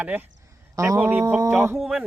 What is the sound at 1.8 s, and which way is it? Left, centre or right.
Speech, centre.